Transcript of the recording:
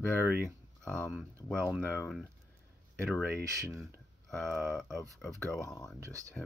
Very well-known iteration of Gohan, just him.